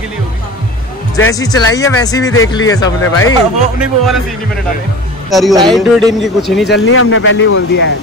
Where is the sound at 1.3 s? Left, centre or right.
Centre.